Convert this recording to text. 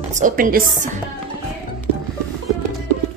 Let's open this.